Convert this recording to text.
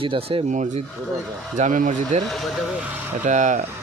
মসজিদ আছে, মসজিদ জামে মসজিদের এটা।